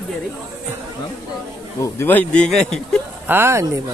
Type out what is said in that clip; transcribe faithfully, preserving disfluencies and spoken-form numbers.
Oh, di ba hindi nga eh. Ah, hindi ba?